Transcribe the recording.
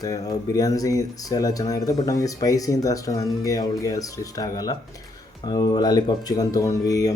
ಬಿರಿಯಾನೀಸ್ ಎಲ್ಲ ಚೆನ್ನಾಗಿರುತ್ತೆ, ಬಟ್ ನಮಗೆ ಸ್ಪೈಸಿ ಅಂತ ಅಷ್ಟು ನನಗೆ ಅವಳಿಗೆ ಅಷ್ಟು ಇಷ್ಟ ಆಗಲ್ಲ. ಲಾಲಿಪಾಪ್ ಚಿಕನ್ ತೊಗೊಂಡ್ವಿ.